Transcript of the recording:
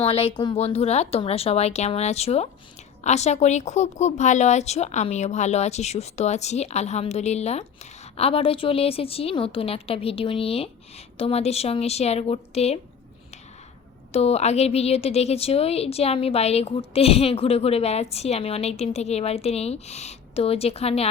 আলাইকুম বন্ধুরা, তোমরা সবাই কেমন আছো? আশা করি খুব খুব ভালো আছো। আমিও ভালো আছি, সুস্থ আছি, আলহামদুলিল্লাহ। আবারও চলে এসেছি নতুন একটা ভিডিও নিয়ে তোমাদের সঙ্গে শেয়ার করতে। তো আগের ভিডিওতে দেখেছো যে আমি বাইরে ঘুরে ঘুরে বেড়াচ্ছি। আমি অনেক দিন থেকে এ বাড়িতে নেই, তো যেখানে।